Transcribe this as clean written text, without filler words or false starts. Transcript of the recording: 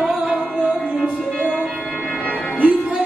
Of yourself. You've had.